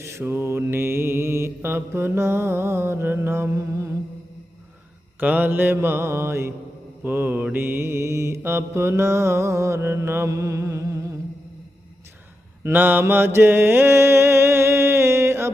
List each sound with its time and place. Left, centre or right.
0.0 s mantra: right
5.2 s mantra: right
7.0 s mantra: right
12.6 s mantra: right